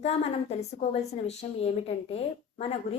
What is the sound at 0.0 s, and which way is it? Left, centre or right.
Speech, left.